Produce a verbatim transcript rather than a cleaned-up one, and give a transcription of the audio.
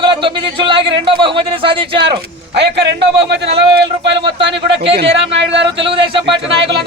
తొమ్మిది ఇంచులాగి రెండో బహుమతిని సాధించారు. ఆ యొక్క రెండో బహుమతి నలభై వేల రూపాయల మొత్తాన్ని కూడా కె జయరాం నాయుడు గారు, తెలుగుదేశం పార్టీ నాయకులు.